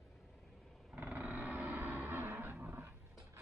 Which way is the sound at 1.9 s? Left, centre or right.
Right.